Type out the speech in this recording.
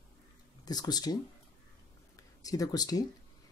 This question. See the question.